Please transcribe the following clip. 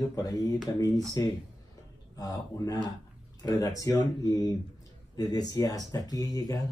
Por ahí también hice una redacción y le decía, hasta aquí he llegado.